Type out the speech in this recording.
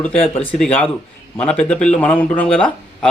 పరిస్థితి కాదు. మన పెద్దపల్లిలో మనం ఉంటున్నాం కదా.